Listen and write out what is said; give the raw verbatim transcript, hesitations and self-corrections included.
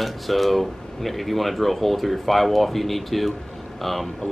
So if you want to drill a hole through your firewall if you need to. Um, a